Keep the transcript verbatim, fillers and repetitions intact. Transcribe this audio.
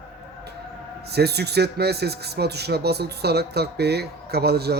Ses yükseltme, ses kısma tuşuna basılı tutarak takviyeyi kapatacağız.